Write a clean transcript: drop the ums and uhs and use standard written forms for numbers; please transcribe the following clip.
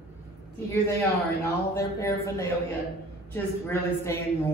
Here they are in all their paraphernalia, just really staying warm.